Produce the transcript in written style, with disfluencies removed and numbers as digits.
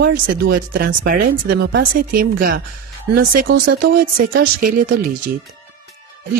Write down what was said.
Se duhet transparencë dhe më pas hetim nga nëse konstatohet se ka shkelje të ligjit.